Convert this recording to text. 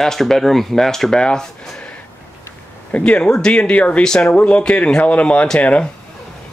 Master bedroom, master bath. Again, we're D&D RV Center. We're located in Helena, Montana.